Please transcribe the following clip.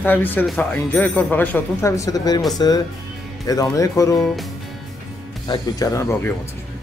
تعویض شده. تا اینجا کار فقط شاتون تعویض شده. بریم واسه ادامه کارو تکمیل کردن باقی موتور.